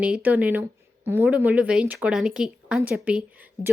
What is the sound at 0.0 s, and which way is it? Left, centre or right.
A woman's voice, centre.